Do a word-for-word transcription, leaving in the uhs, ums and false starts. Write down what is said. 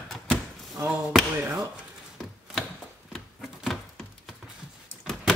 All the way out.